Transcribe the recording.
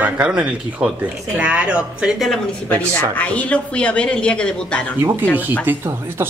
Arrancaron en el Quijote. Sí. Claro, frente a la municipalidad. Exacto. Ahí los fui a ver el día que debutaron. ¿Y vos qué dijiste? Estos